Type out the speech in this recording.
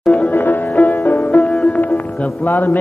Kırklar.